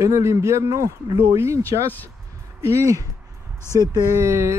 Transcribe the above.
En el invierno lo hinchas y se te